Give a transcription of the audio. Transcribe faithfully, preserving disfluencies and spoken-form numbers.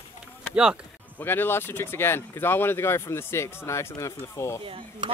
Yuck. We're going to do the last two tricks again, because I wanted to go from the six and I accidentally went from the four. Yeah.